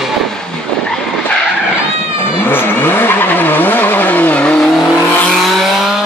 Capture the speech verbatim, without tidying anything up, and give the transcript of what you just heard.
(no speech)